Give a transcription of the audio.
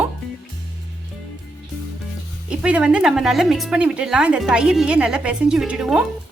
இப்போ இதை வந்து நம்ம நல்லா மிக்ஸ் பண்ணி விட்டுடலாம். இந்த தயிர்லேயே நல்லா பிசைஞ்சு விட்டுடுவோம்.